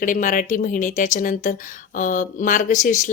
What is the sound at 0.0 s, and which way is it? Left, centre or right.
Speech, left.